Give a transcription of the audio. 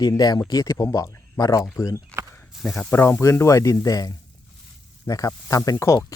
ดินแดงเมื่อกี้ที่ผมบอกมารองพื้น นะครับรองพื้นด้วยดินแดง นะครับทำเป็นโคก